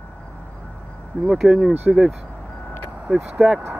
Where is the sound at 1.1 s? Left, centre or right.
Right.